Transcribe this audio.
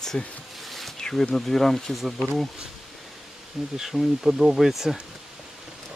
Це, очевидно, дві рамки заберу. Знаєте, що мені подобається.